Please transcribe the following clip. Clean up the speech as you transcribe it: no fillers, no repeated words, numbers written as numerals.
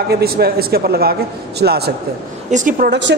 के भी इसमें इसके ऊपर लगा के चला सकते हैं। इसकी प्रोडक्शन।